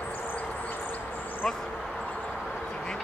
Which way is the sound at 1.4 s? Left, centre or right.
Centre.